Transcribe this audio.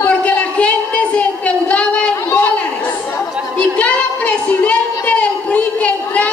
Porque la gente se endeudaba en dólares. Y cada presidente del PRI que entraba